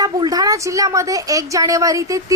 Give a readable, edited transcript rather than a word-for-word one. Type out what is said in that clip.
बुलढाणा जिल्ह्यामध्ये 1 जानेवारी ते